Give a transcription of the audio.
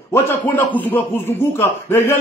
Wacha kwenda kuzunguka kuzunguka na ile.